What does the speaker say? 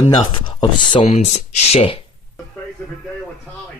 Enough of Someone's shit. The face of Hideo Itami.